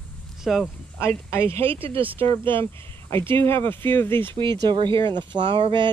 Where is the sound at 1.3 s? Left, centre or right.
Left.